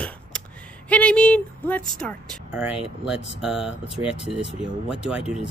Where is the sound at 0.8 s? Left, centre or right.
Centre.